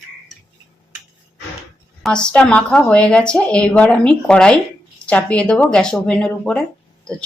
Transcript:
মাছটা মাখা হয়ে গেছে। এইবার আমি কড়াই চাপিয়ে দেবো গ্যাস ওভেনের উপরে। তো।